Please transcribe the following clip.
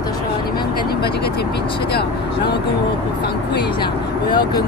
的时候，你们赶紧把这个甜品吃掉，然后跟我反馈一下，我要跟。